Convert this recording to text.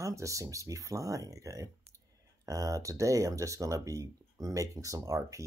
Time just seems to be flying, okay? Today I'm just going to be making some RP.